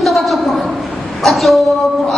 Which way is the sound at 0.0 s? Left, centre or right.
Centre.